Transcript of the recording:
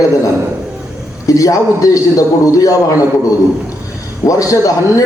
ಹೇಳಿದೆ ನಾನು. ಇದು ಯಾವ ಉದ್ದೇಶದಿಂದ ಕೊಡುವುದು, ಯಾವ ಹಣ ಕೊಡುವುದು? ವರ್ಷದ 12.